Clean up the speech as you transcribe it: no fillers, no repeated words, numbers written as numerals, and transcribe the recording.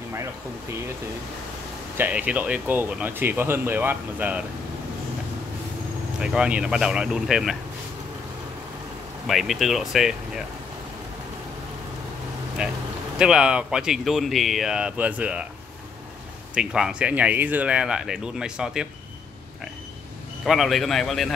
Máy lọc không khí cái thứ chạy ở chế độ eco của nó chỉ có hơn 10W một giờ đấy. Đây các bác nhìn nó bắt đầu nó đun thêm này, 74 độ C. Đấy. Tức là quá trình đun thì vừa rửa, thỉnh thoảng sẽ nháy dưa le lại để đun máy so tiếp. Đấy. Các bác nào lấy con này các bác liên hệ.